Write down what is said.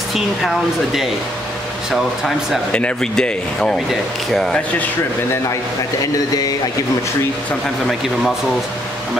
16 pounds a day. So times 7. And every day. Oh, every day. God. That's just shrimp. And then at the end of the day, I give him a treat. Sometimes I might give him mussels. I